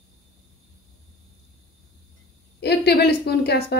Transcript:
1 table spoon के आसपास।